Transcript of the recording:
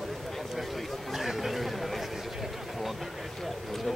Actually,